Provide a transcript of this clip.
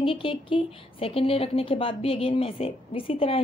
Cake की। Second layer रखने के बाद भी अगेन मैं इसे इसी तरह।